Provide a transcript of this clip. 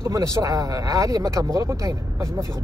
منه سرعة عالية، مكان مغلق وانتهينا، ما في.